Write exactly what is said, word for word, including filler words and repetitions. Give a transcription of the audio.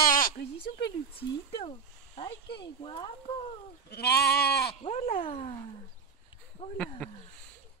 Que es un peluchito. ¡Ay, qué guapo! ¡Hola! ¡Hola!